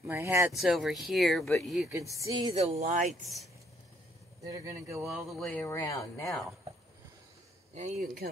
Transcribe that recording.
My hat's over here, but you can see the lights that are going to go all the way around now. Now you can come.